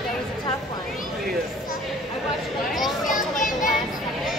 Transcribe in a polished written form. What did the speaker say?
That was a tough one. Yeah. I watched like all the way up to like the last second.